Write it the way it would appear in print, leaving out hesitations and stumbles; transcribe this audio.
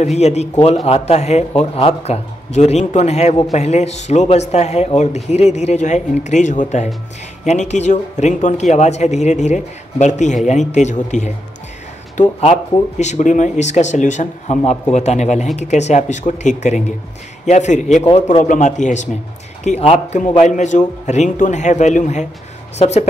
भी यदि कॉल आता है और आपका जो रिंगटोन है वो पहले स्लो बजता है और धीरे धीरे जो है इंक्रीज होता है, यानी कि जो रिंगटोन की आवाज़ है धीरे धीरे बढ़ती है यानी तेज़ होती है, तो आपको इस वीडियो में इसका सोल्यूशन हम आपको बताने वाले हैं कि कैसे आप इसको ठीक करेंगे। या फिर एक और प्रॉब्लम आती है इसमें कि आपके मोबाइल में जो रिंगटोन है, वॉल्यूम है, सबसे